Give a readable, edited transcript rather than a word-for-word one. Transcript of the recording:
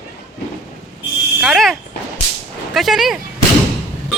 का रे, कशाने?